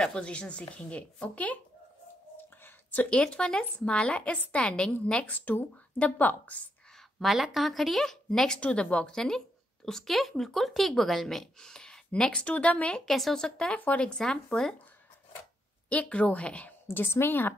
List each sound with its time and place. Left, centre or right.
0.0 s speech: centre
2.6 s a sound: left
3.1 s speech: centre
7.2 s speech: centre
13.0 s speech: centre
13.7 s speech: left
15.9 s speech: left
16.8 s a woman's voice: left